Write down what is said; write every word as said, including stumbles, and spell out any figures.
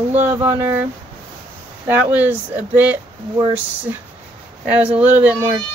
Love on her. That was a bit worse. That was a little bit more.